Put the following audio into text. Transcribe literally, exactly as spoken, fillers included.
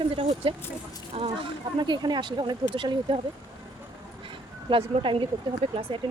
যেটা হচ্ছে, আপনাকে এখানে আসলে অনেক ধৈর্যশালী হতে হবে, ক্লাসগুলো টাইমলি করতে হবে, ক্লাসে অ্যাটেন্ড।